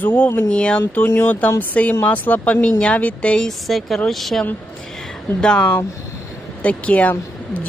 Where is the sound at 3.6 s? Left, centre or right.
Centre.